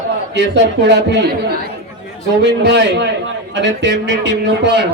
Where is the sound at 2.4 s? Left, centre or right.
Right.